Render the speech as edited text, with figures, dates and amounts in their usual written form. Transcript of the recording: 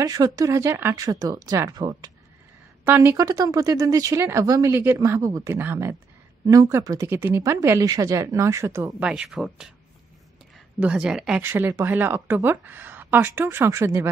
70,804 vote. তাঁর নিকটতম প্রতিদ্বন্দ্বী ছিলেন আওয়ামী লীগের মাহবুবউদ্দিন আহমেদ। নৌকা প্রতীকে তিনি পান 42,922 ভোট। 2001 সালের 1 অক্টোবর অষ্টম সংসদ নির্বাচন।